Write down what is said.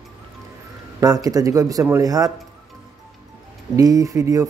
Nah, kita juga bisa melihat di video.